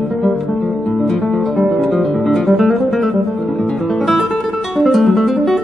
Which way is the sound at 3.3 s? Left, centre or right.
Centre.